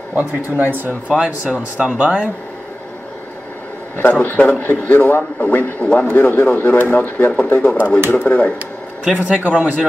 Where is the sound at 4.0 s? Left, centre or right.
Left.